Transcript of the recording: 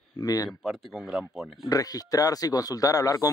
Bien. Y en parte con grampones. Registrarse y consultar, hablar con